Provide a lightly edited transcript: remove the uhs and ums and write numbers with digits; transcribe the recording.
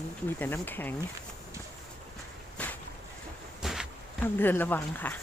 มีแต่น้ำแข็ง ต้องเดินระวังค่ะ